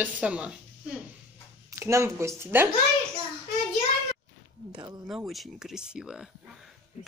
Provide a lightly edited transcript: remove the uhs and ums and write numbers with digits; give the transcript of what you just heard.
Сама. К нам в гости, да? Да, луна очень красивая.